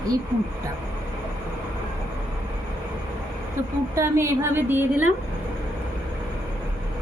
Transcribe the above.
এই পুরটা। তো পুরটা আমি এভাবে দিয়ে দিলাম।